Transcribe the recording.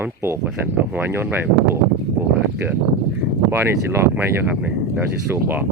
มันโปกว่าซั่นเอาหัวโยนไว้มันโปกโปกแล้วก็เกิด บ่อนี่สิลอกใหม่อยู่ครับนี่เดี๋ยวสิสูบออก